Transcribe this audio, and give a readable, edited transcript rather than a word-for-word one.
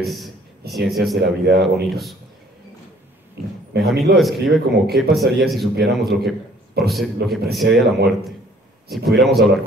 Y Ciencias de la Vida Oniros. Benjamín lo describe como qué pasaría si supiéramos lo que precede a la muerte, si pudiéramos hablar.